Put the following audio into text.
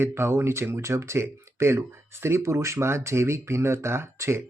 ભેદભાવો નીચે મુજબ છે. પહેલું, સ્ત્રી પુરુષમાં જૈવિક ભિન્નતા છે.